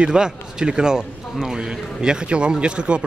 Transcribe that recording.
Два с телеканала. Ну и? Я хотел вам несколько вопросов.